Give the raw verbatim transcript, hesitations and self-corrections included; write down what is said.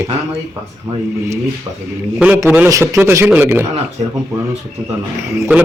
হ্যাঁ, আমার এই পাশে, আমার এই বিল্ডিংয়ের পাশে বিল্ডিং। কোনো পুরনো শত্রুতা ছিল নাকি না? না না, সেরকম পুরনো শত্রুতা নয়। আমি কোনো।